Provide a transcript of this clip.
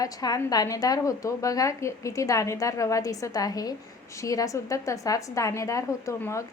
छान दाणेदार होतो. बघा किती दाणेदार रवा दिसत आहे. शिरासुद्धा तसाच दाणेदार होतो मग.